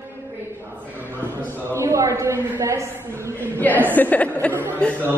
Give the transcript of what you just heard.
Great job. You are doing the best you can do. Yes. Myself.